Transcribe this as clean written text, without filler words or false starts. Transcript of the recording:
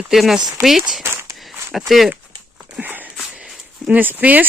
Дитина спить, а ти не спиш.